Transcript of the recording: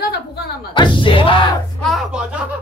과자 보관함 맞아. 아 씨발! 아 맞아?